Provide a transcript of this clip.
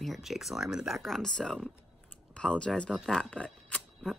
I hear Jake's alarm in the background, so apologize about that, but